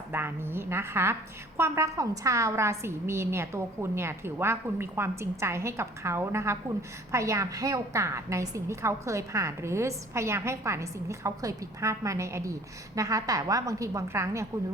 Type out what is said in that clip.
ปดาห์นี้นะคะ ความรักของชาวราศีมีนเนี่ยตัวคุณเนี่ยถือว่าคุณมีความจริงใจให้กับเขานะคะ คุณพยายามให้โอกาสในสิ่งที่เขาเคยผ่าน หรือพยายามให้โอกาสในสิ่งที่เขาเคยผิดพลาดมาในอดีตนะคะ แต่ว่าบางทีบางครั้งเนี่ยคุณ